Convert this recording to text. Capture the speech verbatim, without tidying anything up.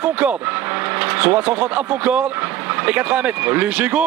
Fond corde. Sur cent trente à fond corde et quatre-vingts mètres. Léger gauche.